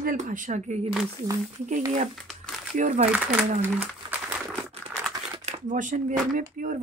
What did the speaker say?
पाशा के ये ड्रेसेस हैं, ठीक है। ये अब pure white colour आ गया, wash and where में प्योर।